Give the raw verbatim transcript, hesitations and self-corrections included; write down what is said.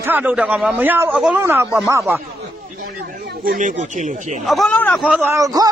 ထတော့တဲ့ကောင်မရဘူးအကုန်လုံးလာမပါ ကိုမင်းကိုချင်းလို့ဖြစ်နေ အကုန်လုံးလာခေါ်သွားခေါ်။